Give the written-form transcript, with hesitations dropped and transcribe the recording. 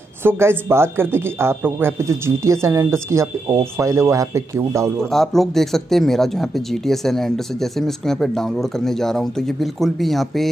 So guys बात करते हैं कि आप लोगों को यहाँ पे जो GTA San Andreas की यहाँ पे ऑफ फाइल है वो यहाँ पे क्यों डाउनलोड। आप लोग देख सकते हैं मेरा जो यहाँ पे GTA San Andreas है, जैसे मैं इसको यहाँ पे डाउनलोड करने जा रहा हूँ तो ये बिल्कुल भी यहाँ पे।